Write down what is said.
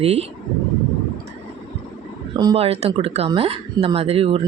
ரொம்ப அழுத்தம் கொடுக்காம இந்த மாதிரி உருண்டை.